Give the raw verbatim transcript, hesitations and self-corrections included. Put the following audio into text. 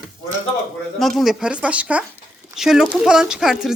Poyraz'a bak Poyraz'a. Noodle yaparız. Başka? Şöyle lokum falan çıkartırız.